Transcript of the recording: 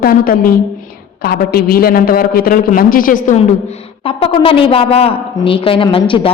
తల్లి. కాబట్టి వీలైనంత వరకు ఇతరులకి మంచి చేస్తూ ఉండు. తప్పకుండా నీ బాబా నీకైనా మంచి దారి.